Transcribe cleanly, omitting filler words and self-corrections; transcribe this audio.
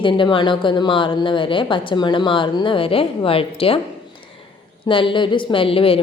ഇതിന്റെ മണമൊക്കെ ഒന്ന് മാറുന്നവരെ, പച്ചമണം മാറുന്നവരെ വഴറ്റുക. നല്ലൊരു സ്മെല്ല്.